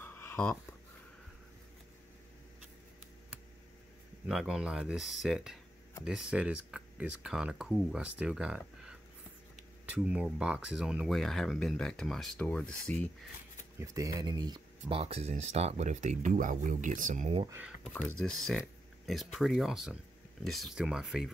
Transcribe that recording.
Hop. Not gonna lie, this set is kind of cool. I still got two more boxes on the way. I haven't been back to my store to see if they had any boxes in stock, but if they do, I will get some more because this set is pretty awesome. This is still my favorite.